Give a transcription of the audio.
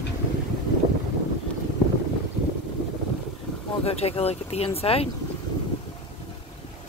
We'll go take a look at the inside.